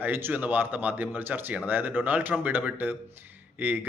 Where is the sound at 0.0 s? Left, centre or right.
Right.